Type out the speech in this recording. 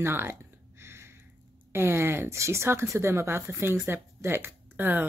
Not. And she's talking to them about the things that